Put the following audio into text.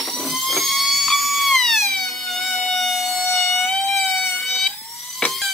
(no speech)